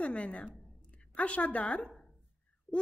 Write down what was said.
Asemenea. Așadar,